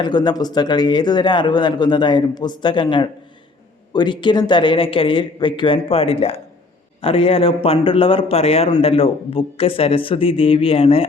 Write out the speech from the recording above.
നൽകുന്ന പുസ്തകങ്ങൾ, ഏതുതരം അറിവ് നൽകുന്നതായാലും പുസ്തകങ്ങൾ ഒരിക്കലും തലയിണയ്ക്കടിയിൽ വയ്ക്കുവാൻ പാടില്ല. അറിയാലോ, പണ്ടുള്ളവർ പറയാറുണ്ടല്ലോ, ബുക്ക് സരസ്വതി ദേവിയാണ്.